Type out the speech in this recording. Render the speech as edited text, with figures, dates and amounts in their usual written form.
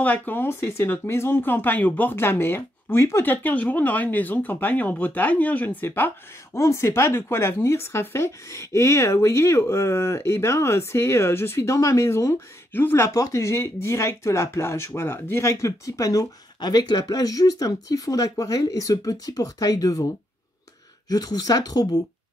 Vacances et c'est notre maison de campagne au bord de la mer. Oui, peut-être qu'un jour, on aura une maison de campagne en Bretagne, hein, je ne sais pas. On ne sait pas de quoi l'avenir sera fait. Et vous voyez, eh ben, je suis dans ma maison, j'ouvre la porte et j'ai direct la plage. Voilà, direct le petit panneau avec la plage, juste un petit fond d'aquarelle et ce petit portail devant. Je trouve ça trop beau.